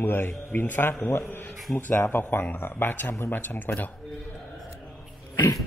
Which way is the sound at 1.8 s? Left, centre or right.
Left.